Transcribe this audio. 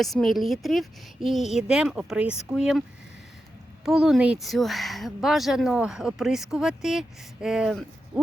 8 літрів і йдемо оприскуємо полуницю. Бажано оприскувати.